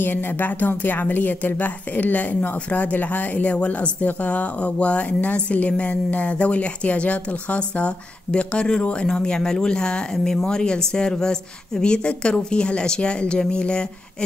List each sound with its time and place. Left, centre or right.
0.0 s speech: left; by 13.8 s centre